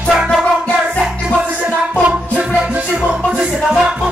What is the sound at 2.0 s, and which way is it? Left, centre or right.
Music, right.